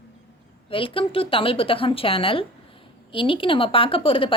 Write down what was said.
Welcome to Tamil Puthagam channel. இன்றைக்கி நம்ம பார்க்க போகிறது.